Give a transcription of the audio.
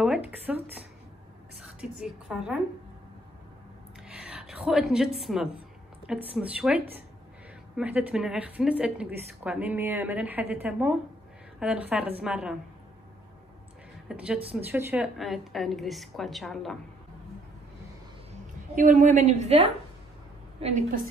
Kkseɣ-t-id zi ufarran. Rxu ad t-nejj ad tesmeḍ. Ad tesmeḍ cwayt. Maḥend ad temneɛ ixef-nnes, ad t-negg di ssekkar. Mayemmi mara nḥada-t ammu, ad aneɣ-tarreẓ marra. Ad t-nejj ad tesmeḍ cwayt, ad t-negg di ssekkar, in ca Allah. Iwa, lmuhim ad nebda. Ad negg